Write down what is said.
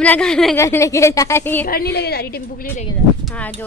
अपना खाना घर लेके जा रही है। घर नहीं लेके जा रही, टिम्पू के लिए लेके जा रही। हाँ जो।